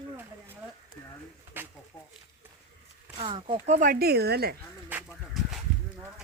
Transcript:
ഞങ്ങൾ ആ cocoa bud ചെയ്തതല്ലേ?